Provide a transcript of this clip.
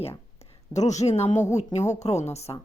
дружина могутнього Кроноса,